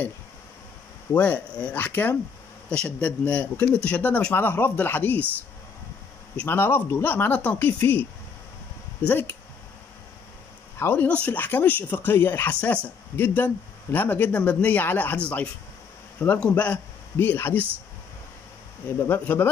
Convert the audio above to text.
والأحكام تشددنا. وكلمة تشددنا مش معناها رفض الحديث، مش معناها رفضه، لا، معناها التنقيب فيه. لذلك حوالي نصف الأحكام الفقهية الحساسة جدا الهامة جدا مبنية على أحاديث ضعيفة، فما بالكم بقى بالحديث، فما.